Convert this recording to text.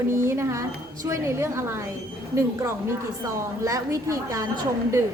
นี้นะคะช่วยในเรื่องอะไร 1 กล่องมีกี่ซอง และวิธีการชงดื่ม